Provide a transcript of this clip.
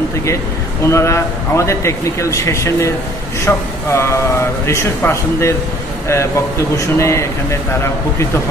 থেকে ওনারা আমাদের টেকনিক্যাল সেশনের সব রিসোর্স পার্সনদের বক্তব্য শুনে এখানে তারা উপকৃত।